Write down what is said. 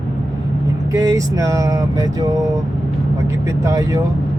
In case na medyo magipit tayo.